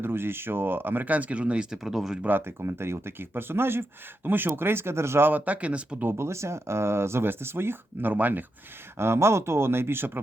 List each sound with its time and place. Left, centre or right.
0.0 s speech: right
1.0 s speech: right
1.7 s speech: centre
2.4 s speech: right
5.3 s speech: right
6.0 s speech: right
8.1 s speech: right
9.0 s speech: right